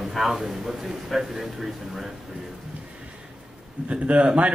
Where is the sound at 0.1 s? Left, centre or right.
Centre.